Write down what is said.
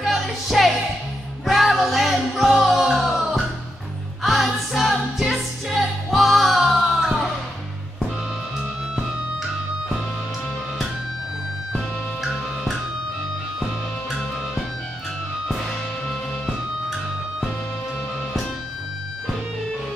Gonna shake, rattle and roll on some distant wall.